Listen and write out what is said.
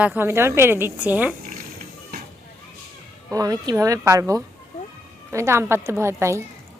দেখো আমি তোমার পেরে দিচ্ছি। হ্যাঁ, ও আমি কিভাবে পারবো? আমি তো আম পাড়তে ভয় পাই।